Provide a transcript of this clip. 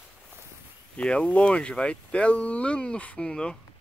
E é longe, vai até lá no fundo, ó.